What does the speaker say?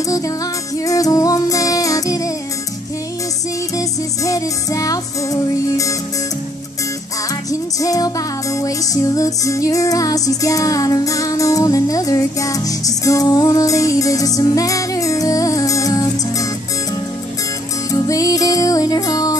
Looking like you're the one that did it. Can you see this is headed south for you? I can tell by the way she looks in your eyes. She's got her mind on another guy. She's gonna leave it, just a matter of time. You'll be doing your own.